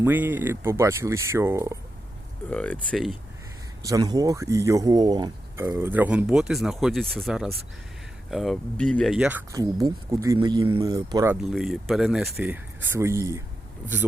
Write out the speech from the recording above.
Ми побачили, що цей Жангох і його драгонботи знаходяться зараз біля яхт-клубу, куди ми їм порадили перенести свої.